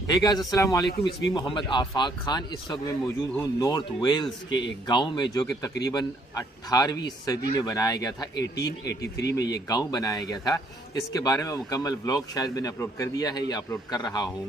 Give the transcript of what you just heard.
Hey guys, अस्सलाम वालेकुम। It's me Mohammad Afaq Khan. इस वक्त मैं मौजूद हूँ नॉर्थ वेल्स के एक गांव में, जो कि तकरीबन 18वीं सदी में बनाया गया था। 1883 में ये गांव बनाया गया था। इसके बारे में मुकम्मल व्लॉग शायद मैंने अपलोड कर दिया है या अपलोड कर रहा हूँ।